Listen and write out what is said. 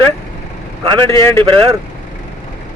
Comment చేయండి brother.